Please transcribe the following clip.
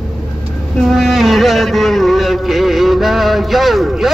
मेरा दिल अकेला। यो।